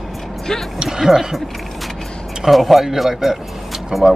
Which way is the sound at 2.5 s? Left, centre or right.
Centre.